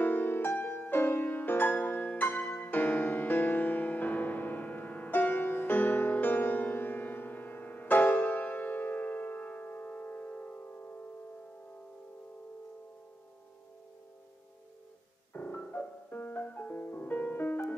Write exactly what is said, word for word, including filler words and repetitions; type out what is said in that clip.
(no speech)